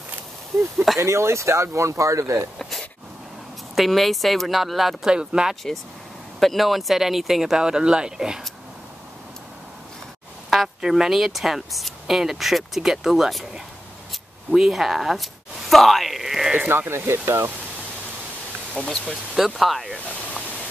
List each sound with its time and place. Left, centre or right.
0.9 s speech: right
3.7 s speech: centre
5.1 s speech: centre
6.4 s speech: centre
10.5 s speech: centre
14.5 s speech: centre
16.7 s speech: right
18.8 s speech: centre
19.3 s speech: centre